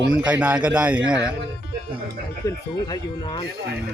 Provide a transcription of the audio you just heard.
งใครนานก็ได้อย่างเงี้ยแหละ ใครขึ้นสูงใครอยู่นาน